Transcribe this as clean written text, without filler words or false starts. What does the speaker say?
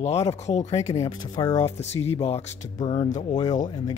A lot of cold cranking amps to fire off the CD box to burn the oil and the